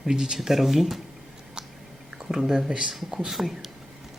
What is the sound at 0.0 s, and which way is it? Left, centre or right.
Speech, centre.